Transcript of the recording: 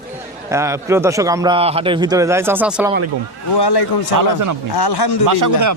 প্রিয় দর্শক, আমরা হাটের ভিতরে যাই। চাচা, আসসালামু আলাইকুম। ওয়ালাইকুম সালাম। ভালো আছেন আপনি? আলহামদুলিল্লাহ। বাসা কোথায়?